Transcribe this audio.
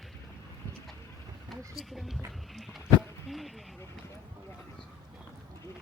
Her şey birazcık.